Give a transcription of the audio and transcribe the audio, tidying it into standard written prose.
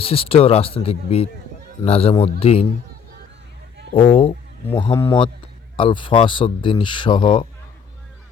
বিশিষ্ট রাজনীতিবিদ নাজামুদ্দিন ও মোহাম্মদ আলফাজউদ্দিন সহ।